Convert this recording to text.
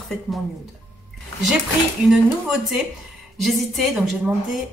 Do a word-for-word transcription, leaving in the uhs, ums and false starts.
Parfaitement nude. J'ai pris une nouveauté. J'hésitais, donc j'ai demandé.